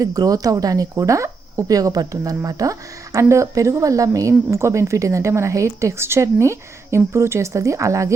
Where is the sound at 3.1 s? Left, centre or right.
Right.